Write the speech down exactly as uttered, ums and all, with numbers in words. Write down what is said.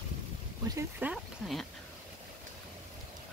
What is that plant?